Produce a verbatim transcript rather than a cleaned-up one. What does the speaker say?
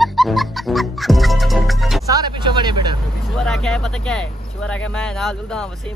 सारे पीछे बड़े बेटे। शुअर आख्या है पता क्या है, शुअर आख्या मैं नाल जुलदा वसीम।